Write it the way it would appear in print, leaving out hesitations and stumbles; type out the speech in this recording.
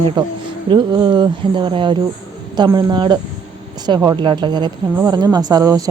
കേട്ടോ. ഒരു എന്താ പറയുക, ഒരു തമിഴ്നാട് ഹോട്ടലായിട്ടുള്ള കയറി. അപ്പോൾ ഞങ്ങൾ പറഞ്ഞു മസാല ദോശ.